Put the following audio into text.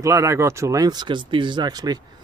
Glad I got two lengths, because this is actually